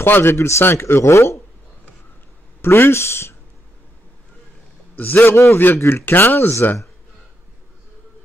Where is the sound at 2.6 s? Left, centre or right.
Left.